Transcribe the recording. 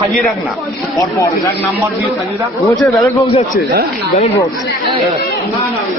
সাজিয়ে রাখ না, পর পর এক নাম্বার দিয়ে সাজিয়ে রাখ। বলছে ব্যালট বক্স যাচ্ছে, হ্যাঁ ব্যালট বক্স।